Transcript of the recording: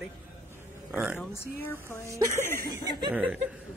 All right. Comes the airplane. All right.